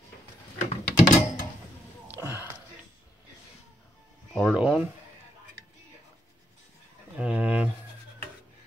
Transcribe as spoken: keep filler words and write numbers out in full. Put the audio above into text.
Powered on, and.